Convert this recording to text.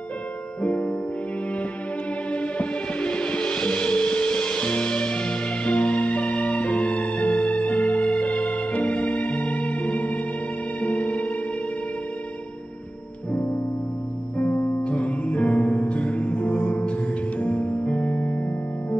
모든 것들이.